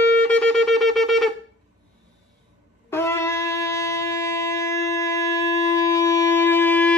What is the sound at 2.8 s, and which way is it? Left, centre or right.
Shofar, centre.